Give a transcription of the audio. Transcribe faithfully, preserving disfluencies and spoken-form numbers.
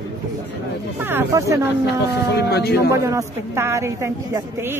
Ma forse non, non vogliono aspettare i tempi di attesa.